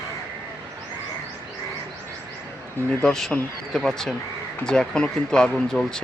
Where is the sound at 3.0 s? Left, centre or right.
Centre.